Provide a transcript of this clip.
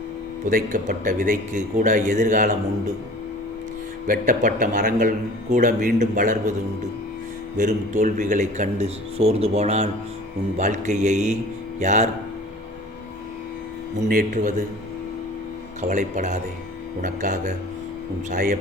புதைக்கப்பட்ட விதைக்கு கூட எதிர்காலம் உண்டு. வெட்டப்பட்ட மரங்கள் கூட மீண்டும் வளர்வது உண்டு. வெறும் தோல்விகளைக் கண்டு சோர்ந்து போனால் உன் வாழ்க்கையை யார் முன்னேற்றுவது? கவலைப்படாதே, உனக்காக உன் சாயப்பா.